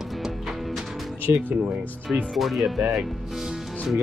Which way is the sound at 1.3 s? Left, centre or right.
Right.